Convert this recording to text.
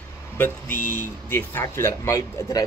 But the factor that